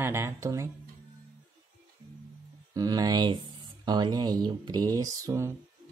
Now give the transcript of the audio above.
Barato, né? Mas olha aí o preço.